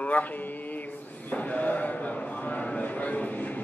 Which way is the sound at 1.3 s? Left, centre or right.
Left.